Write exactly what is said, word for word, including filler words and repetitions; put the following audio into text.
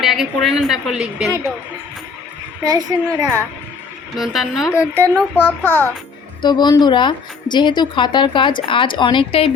আগে পড়ে নেন, তারপর লিখবেন। দন্তান্ন। দন্তান্ন প ফ। তো বন্ধুরা, যেহেতু খাতার কাজ আজ অনেকটাই।